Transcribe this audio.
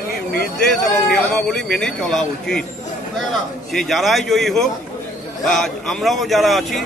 নির্দেশ এবং নিয়মাবলী মেনে চলা উচিত। সে যারাই জয়ী হোক বা আমরাও যারা আছি।